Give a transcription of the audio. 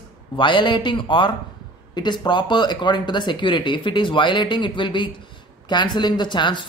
violating or it is proper according to the security. If it is violating, it will be cancelling the chance.